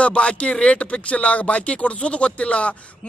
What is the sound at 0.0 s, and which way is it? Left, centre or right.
Speech, left.